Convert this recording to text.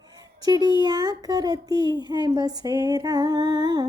चिड़िया करती है बसेरा.